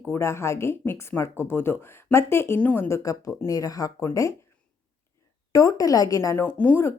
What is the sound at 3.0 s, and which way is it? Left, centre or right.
Speech, left.